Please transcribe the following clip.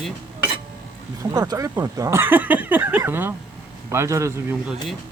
손가락 잘릴 뻔했다. 아니야? 말 잘해서 미용사지?